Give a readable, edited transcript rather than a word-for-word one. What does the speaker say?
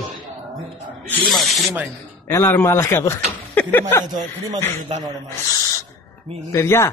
Κρίμα, κρίμα είναι. Έλα ρε μαλάκα εδώ. Κρίμα είναι το ζωντανό, ρε μαλάκα. Παιδιά.